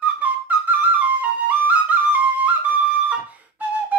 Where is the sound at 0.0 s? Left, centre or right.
Right.